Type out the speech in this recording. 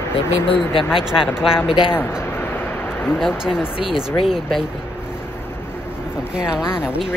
Let me move. They might try to plow me down. You know Tennessee is red, baby. I'm from Carolina. We